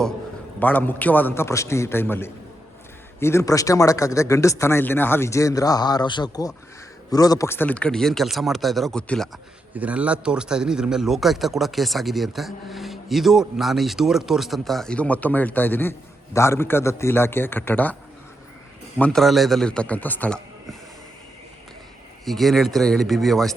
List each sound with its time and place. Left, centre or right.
0.6 s a man's voice: centre
18.9 s a man's voice: centre
22.2 s a man's voice: centre